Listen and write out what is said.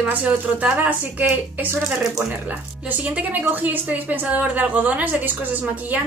Demasiado trotada, así que es hora de reponerla. Lo siguiente que me cogí es este dispensador de algodones de discos desmaquillantes.